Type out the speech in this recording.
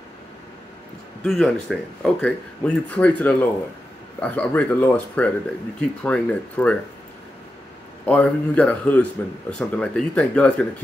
Do you understand? Okay. When you pray to the Lord, I read the Lord's Prayer today. You keep praying that prayer. Or if you got a husband or something like that, you think God's going to